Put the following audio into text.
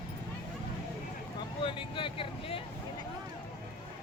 Pappu Linga ಹಾಕಿರ್ಲಿ.